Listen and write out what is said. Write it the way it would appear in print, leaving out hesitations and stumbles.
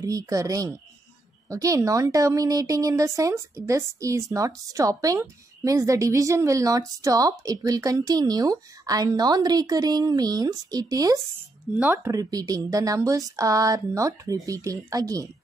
Okay, non-terminating in the sense this is not stopping, means the division will not stop, it will continue. And non-recurring means it is not repeating, the numbers are not repeating again.